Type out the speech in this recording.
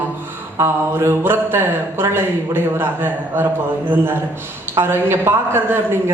ஒரு உரத்த குரலை உடையவராக வரப்போ இருந்தார். அவரை இங்கே பார்க்கறது அப்படிங்கிற.